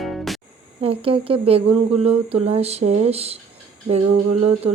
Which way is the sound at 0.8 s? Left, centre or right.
Right.